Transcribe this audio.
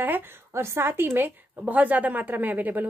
है और साथ ही में बहुत ज़्यादा मात्रा में अवेलेबल।